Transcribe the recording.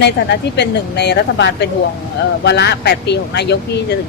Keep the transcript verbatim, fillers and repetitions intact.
ในฐานะที่เป็นหนึ่งในรัฐบาลเป็นห่วงเอ่อวาระ แปด ปีของนายกที่จะถึง